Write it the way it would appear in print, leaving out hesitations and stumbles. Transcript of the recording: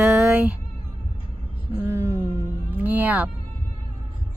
ย เงียบ